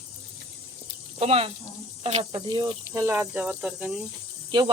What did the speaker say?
ও মা, হাত পা দিয়েও ফেলো, আর যাওয়ার দরকার নেই। কেউ।